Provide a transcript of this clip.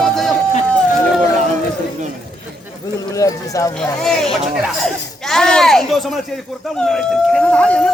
சந்தோஷமான செய்தி கூறத்தான் உன்னை அழைத்திருக்கிறேன்.